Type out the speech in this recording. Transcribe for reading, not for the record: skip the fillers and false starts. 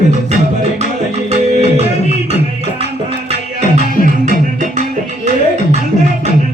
சபரிமலையிலே. மலையா மலையா பழனி மலையிலே. அந்த பழனி.